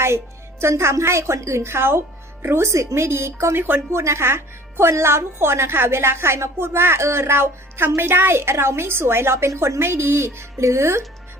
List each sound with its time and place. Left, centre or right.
0.6 s a woman's voice: right
3.9 s a woman's voice: right